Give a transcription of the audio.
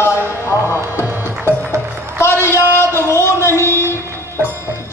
पर याद वो नहीं।